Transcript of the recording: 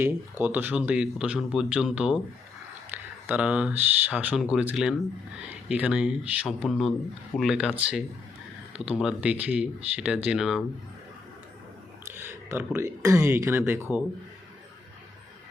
কত সন থেকে কত সন পর্যন্ত তারা শাসন করেছিলেন, এখানে সম্পূর্ণ উল্লেখ আছে। তো তোমরা দেখে সেটা জেনে নাও। তারপরে এখানে দেখো।